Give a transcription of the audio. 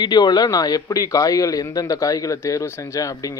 வீடியோவில் நான் எப்படி காய்கள் எந்தெந்த காய்களை தேர்வு செஞ்சேன் அப்படிங்கிற.